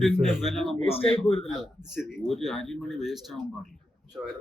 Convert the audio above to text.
വില നമ്മൾ അറിയണം. ശരി. ഒരു അരിമണി വേസ്റ്റ് ആവാൻ പാടില്ല.